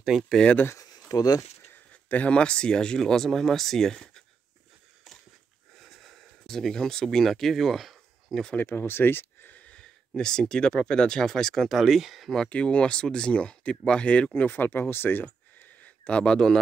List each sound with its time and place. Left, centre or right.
1.9 s a sound: left
2.3 s speech: centre
5.8 s a sound: centre
7.2 s speech: centre
8.5 s speech: left
9.6 s speech: left
11.7 s speech: centre
12.4 s speech: left
15.2 s a sound: left
16.2 s speech: centre